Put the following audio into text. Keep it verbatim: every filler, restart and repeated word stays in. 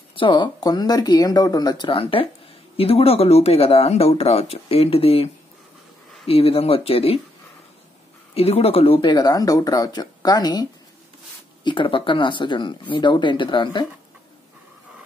So కొందరికి ఏం doubt ఉండొచ్చురా అంటే ఇది కూడా ఒక లూపే కదా అని డౌట్ రావచ్చు. ఏంటిది ఈ విధంగా వచ్చేది, ఇది కూడా ఒక లూపే కదా అని డౌట్ రావచ్చు. కానీ ఇక్కడ పక్కన రాస్తా చూడండి, మీ డౌట్ ఏంటిదిరా అంటే.